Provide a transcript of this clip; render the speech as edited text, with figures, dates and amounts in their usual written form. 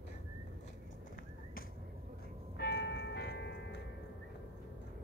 (no speech)